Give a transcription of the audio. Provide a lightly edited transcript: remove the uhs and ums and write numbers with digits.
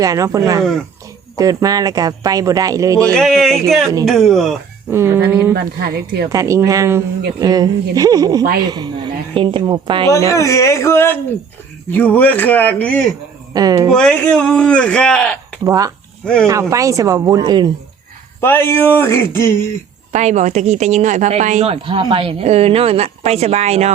อเนาะเพิ่นว่า เกิดมาแล้วก็ไปบ่ได้เลยเด้ บ่ได้ ก็อยู่ ก็ นี่ เดือ บ่ทันเห็นบ้านธาตุจักเทื่อ ธาตุอิงฮัง อยากเห็น เห็นแต่หมู่ไปเพิ่นว่านะ เห็นแต่หมู่ไปเนาะ บ่ได้เห็นคนอยู่เมืองกลางนี่ เออ บ่ได้ก็เมืองกลาง บ่ เออ เอาไปซะบ่บุญอื่น ไปอยู่กี่ ไปบ่ ตะกี้แต่ยังน้อยพาไป แต่ยังน้อยพาไปเนี่ย เออ น้อยมาไปสบายเนาะ